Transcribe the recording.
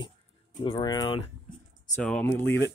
Move around. So I'm gonna leave it.